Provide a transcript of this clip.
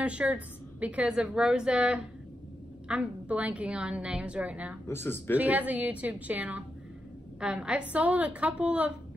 Shirts because of Rosa. I'm blanking on names right now. This is busy. She has a YouTube channel. I've sold a couple of.